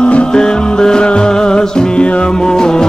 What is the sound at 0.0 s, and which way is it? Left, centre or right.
Music, left.